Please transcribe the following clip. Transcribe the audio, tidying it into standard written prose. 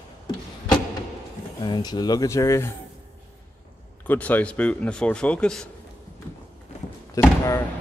And into the luggage area. Good sized boot in the Ford Focus. This car